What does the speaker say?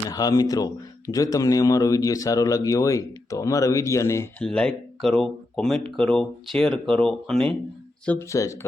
હા મિત્રો, જો તમને અમારો વિડીયો સારો લાગ્યો હોય તો અમારા વિડીયોને લાઈક કરો, કોમેન્ટ કરો, શેર કરો અને સબસ્ક્રાઈબ કરો.